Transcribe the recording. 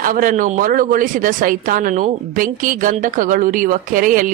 ಅವರನ್ನು ಮರುಳುಗೊಳಿಸಿದ ಸೈತಾನನು ಬೆಂಕಿ ಗಂಧಕಗಳುರಿಯುವ ಕೆರೆಯಲ್ಲಿ.